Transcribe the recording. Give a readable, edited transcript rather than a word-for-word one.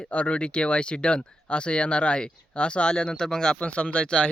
Already KYC done असं येणार आहे. असं आल्यानंतर मग आपण समजायचं आहे.